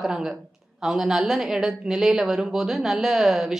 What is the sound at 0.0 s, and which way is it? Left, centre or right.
A woman's voice, centre.